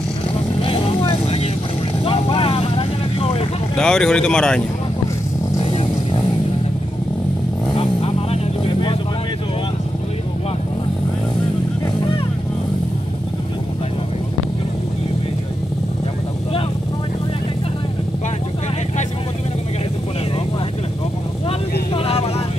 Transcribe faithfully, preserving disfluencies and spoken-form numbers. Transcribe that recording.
Dauri Julito Maraña. Permiso, permiso.